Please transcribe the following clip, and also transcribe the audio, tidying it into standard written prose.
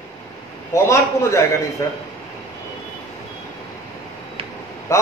কমার কোনো জায়গা নেই স্যার।